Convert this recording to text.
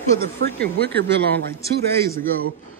Put the freaking wicker bill on like 2 days ago.